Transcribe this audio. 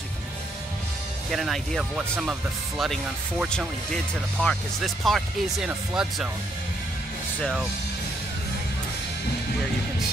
You can get an idea of what some of the flooding unfortunately did to the park, because this park is in a flood zone. So here you can